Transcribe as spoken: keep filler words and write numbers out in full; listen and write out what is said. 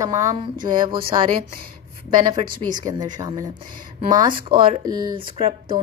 तमाम जो है वो सारे बेनिफिट्स भी इसके अंदर शामिल हैं। मास्क और स्क्रब दोनों।